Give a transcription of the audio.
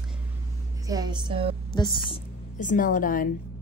Okay, so this is Melodyne.